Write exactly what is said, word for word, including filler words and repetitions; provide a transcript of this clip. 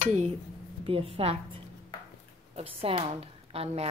See the effect of sound on matter.